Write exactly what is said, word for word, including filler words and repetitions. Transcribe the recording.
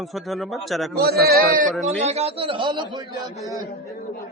অসংখ্য ধন্যবাদ। যারা এখনো সাবস্ক্রাইব করেননি।